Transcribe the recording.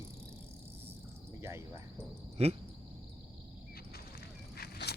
ไม่ใหญ่ว่ะ หึ